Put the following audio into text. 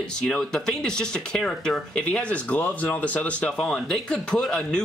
You know, The Fiend is just a character. If he has his gloves and all this other stuff on, they could put a new